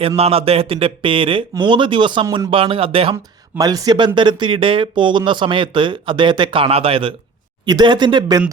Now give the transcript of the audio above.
എന്നാണ് അദ്ദേഹത്തിന്റെ പേര്. 3 ദിവസം മുൻപാണ് അദ്ദേഹം മത്സ്യബന്ധനത്തിനിടെ പോകുന്ന സമയത്ത് അദ്ദേഹത്തെ കാണാതായത്. ഇദ്ദേഹത്തിന്റെ ബന്ധു.